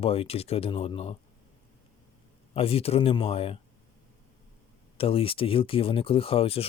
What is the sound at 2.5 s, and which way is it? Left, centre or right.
Speech, left.